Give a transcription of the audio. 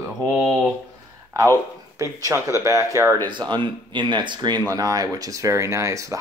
The whole out big chunk of the backyard is in that screen lanai, which is very nice with a